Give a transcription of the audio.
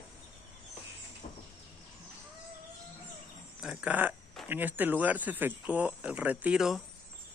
Acá en este lugar se efectuó el retiro.